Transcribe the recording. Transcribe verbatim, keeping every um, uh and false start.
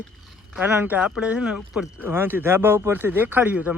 કારણ કે આપણે છે ને ઉપર વાંથી ધાબા ઉપરથી દેખાડ્યું તમને.